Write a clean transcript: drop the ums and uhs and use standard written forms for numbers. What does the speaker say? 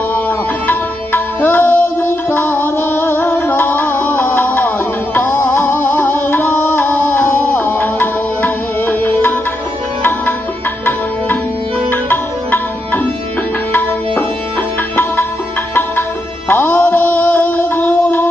હે તારે નાય તારા. હરે ગુરુ.